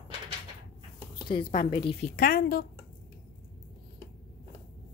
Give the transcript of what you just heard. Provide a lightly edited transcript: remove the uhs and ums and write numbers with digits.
Ustedes van verificando.